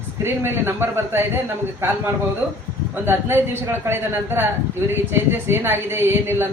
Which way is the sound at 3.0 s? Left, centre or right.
Right.